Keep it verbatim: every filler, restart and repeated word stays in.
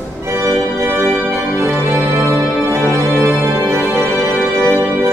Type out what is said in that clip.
(no speech)